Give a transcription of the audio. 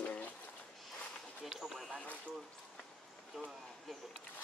ជាឈប់ឲ្យបានចូលចូលនេះ។